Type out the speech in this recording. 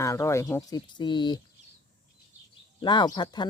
2564 ลาวพัฒ